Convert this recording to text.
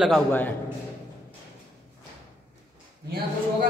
लगा हुआ है। यहाँ कुछ होगा।